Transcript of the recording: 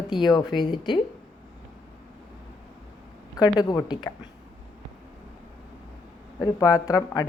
തീ ഓഫ് ചെയ്തിട്ട് കടുക് പൊട്ടിക്കാം. ഒരു പാത്രം.